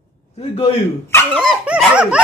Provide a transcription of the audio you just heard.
তুই গয়ু।